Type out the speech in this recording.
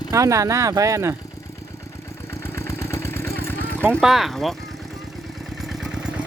เอาหน้าไผอันน่ะ ของป้าบ่?